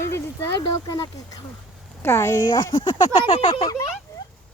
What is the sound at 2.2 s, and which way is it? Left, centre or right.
Speech, left.